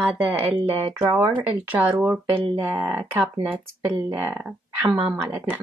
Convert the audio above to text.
هذا ال drawer، الجارور بال cabinet بالحمام مالتنا.